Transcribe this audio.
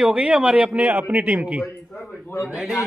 हो गई है हमारी अपनी टीम की।